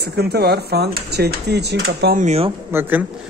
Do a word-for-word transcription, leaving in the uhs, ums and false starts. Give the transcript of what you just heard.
Sıkıntı var. Fan çektiği için kapanmıyor. Bakın.